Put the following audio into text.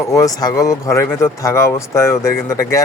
ও ছাগল ঘরের ভিতর থাকা অবস্থায় ওদের কিন্তু একটা গ্যাস।